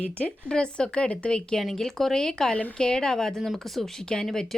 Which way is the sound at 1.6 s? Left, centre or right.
Centre.